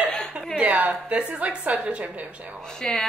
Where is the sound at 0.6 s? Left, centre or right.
Right.